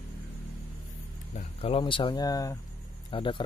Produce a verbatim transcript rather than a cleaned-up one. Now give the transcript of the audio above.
Nah, kalau misalnya ada